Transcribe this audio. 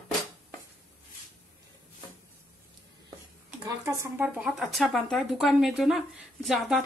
घर का सांभर बहुत अच्छा बनता है, दुकान में जो ना ज्यादा।